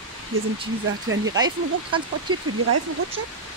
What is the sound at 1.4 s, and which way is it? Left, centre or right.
Speech, centre.